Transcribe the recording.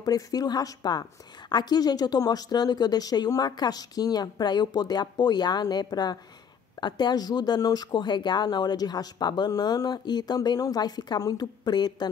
Prefiro raspar. Aqui, gente, eu tô mostrando que eu deixei uma casquinha pra eu poder apoiar, né, pra até ajuda a não escorregar na hora de raspar a banana e também não vai ficar muito preta.